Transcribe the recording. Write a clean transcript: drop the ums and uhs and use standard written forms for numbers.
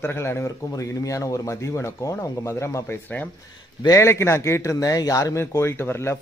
பக்தர்கள் அனைவருக்கும் ஒரு இனிமையான ஒரு மதிய வணக்கம். நான் உங்கள் மதுரம்மா பேசுகிறேன். வேலைக்கு நான் கேட்டிருந்தேன், யாருமே கோயில்கிட்ட வரல.